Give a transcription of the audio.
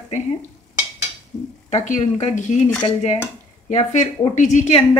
हैं ताकि उनका घी निकल जाए, या फिर OTG के अंदर।